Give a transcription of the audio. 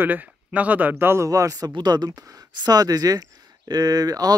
Böyle ne kadar dalı varsa budadım. Sadece